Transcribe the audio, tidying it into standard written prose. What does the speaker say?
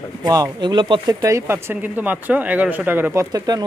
Wow, এগুলো প্রত্যেকটাই পাচ্ছেন কিন্তু মাত্র 1100 টাকা করে। প্রত্যেকটা।